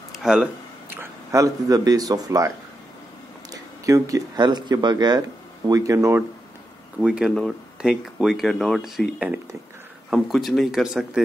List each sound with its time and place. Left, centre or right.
0.2 s speech: centre
1.3 s a man's voice: right
3.5 s a sound: right
4.4 s a man's voice: right
5.7 s a man's voice: right
7.0 s speech: centre
7.2 s speech: centre
7.8 s speech: centre
10.0 s speech: centre